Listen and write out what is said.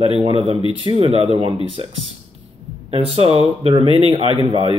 Letting one of them be 2 and the other one be 6. And so the remaining eigenvalue